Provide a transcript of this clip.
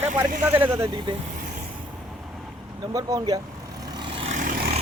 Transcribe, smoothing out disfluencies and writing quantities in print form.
Parking का केल्या जातात तिथे? नंबर पाहून घ्या.